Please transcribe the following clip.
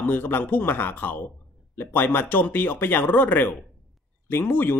มือกำลังพุ่งมาหาเขา และปล่อยหมัดโจมตีออกไปอย่างรวดเร็ว หลิงมู่หยุน